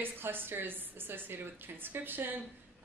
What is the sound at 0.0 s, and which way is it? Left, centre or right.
A woman's voice, right.